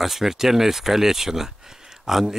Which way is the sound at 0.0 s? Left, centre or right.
Centre.